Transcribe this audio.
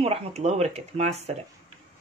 ورحمة الله وبركاته، مع السلامة.